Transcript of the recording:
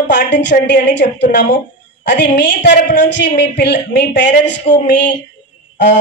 పాటించండి అని చెప్తున్నాము. అది మీ తరపు నుంచి మీ పేరెంట్స్కు, మీ